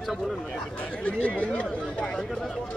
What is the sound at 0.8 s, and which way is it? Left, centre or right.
Speech, left.